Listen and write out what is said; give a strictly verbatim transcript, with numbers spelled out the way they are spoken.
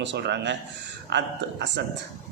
சொல்கிறாங்க. அத் அசத்.